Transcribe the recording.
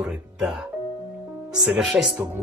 Да. Совершай 100.